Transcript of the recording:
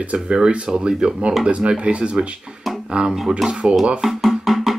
It's a very solidly built model. There's no pieces which will just fall off.